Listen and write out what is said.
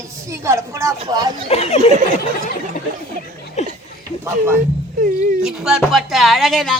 கடுப்படா பாவி. பாப்பா, இப்பேற்பட்ட அழகை நான்.